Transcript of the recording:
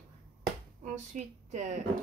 Ensuite,